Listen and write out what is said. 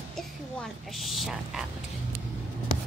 If you want a shout out.